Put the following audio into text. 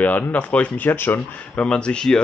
Werden. Da freue ich mich jetzt schon, wenn man sich hier